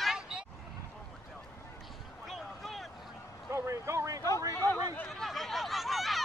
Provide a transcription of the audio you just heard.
Go ring, go ring, go ring, go ring.